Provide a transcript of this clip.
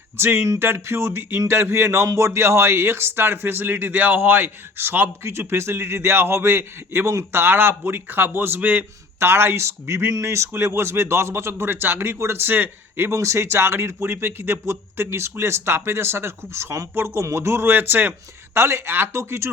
যে ইন্টারভিউয়ে নম্বর দেওয়া হয়, এক্সট্রা ফেসিলিটি দেওয়া হয়, সব কিছু ফেসিলিটি দেওয়া হবে এবং তারা পরীক্ষা বসবে, তারা বিভিন্ন স্কুলে বসবে। 10 বছর ধরে চাকরি করেছে এবং সেই চাকরির পরিপ্রেক্ষিতে প্রত্যেক স্কুলের স্টাফেদের সাথে খুব সম্পর্ক মধুর রয়েছে। তাহলে এত কিছু।